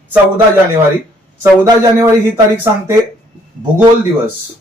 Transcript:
14 जानेवारी. 14 जानेवारी ही तारीख सांगते भूगोल दिवस.